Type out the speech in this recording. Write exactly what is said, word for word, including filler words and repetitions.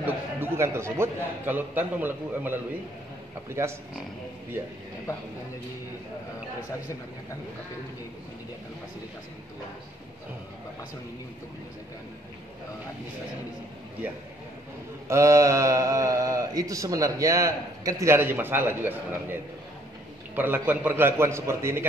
Dukungan tersebut kalau tanpa melakukan melalui aplikasi. Iya. Ya, Pak, yang jadi uh, apresiasi sebenarnya kan K P U menyediakan fasilitas untuk uh, Bapaslon ini untuk menyelesaikan uh, administrasi di sini. Iya. Uh, itu sebenarnya kan tidak ada masalah juga sebenarnya itu. Perlakuan-perlakuan seperti ini kan.